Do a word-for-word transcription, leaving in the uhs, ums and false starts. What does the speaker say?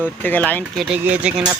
থেকে লাইন কেটে গিয়েছে কিনা।